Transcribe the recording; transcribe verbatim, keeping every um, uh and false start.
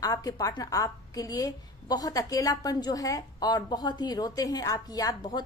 आपके पार्टनर आपके लिए बहुत अकेलापन जो है और बहुत ही रोते हैं, आपकी याद बहुत।